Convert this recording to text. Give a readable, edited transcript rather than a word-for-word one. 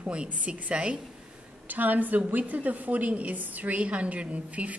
0.68 times the width of the footing is 350.